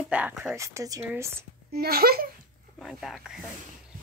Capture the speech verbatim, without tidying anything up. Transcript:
My back hurts. Does yours? No. My back hurts.